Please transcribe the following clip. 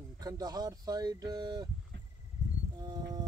Kandahar side.